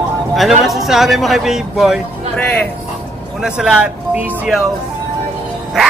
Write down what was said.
Ano masasabi mo kay Big Boy? Pre, una sa lahat, peace yo.